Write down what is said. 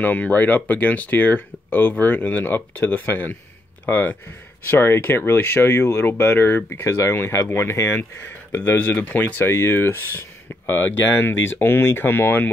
Them right up against here, over, and then up to the fan. Sorry, I can't really show you a little better because I only have one hand, but those are the points I use. Again, these only come on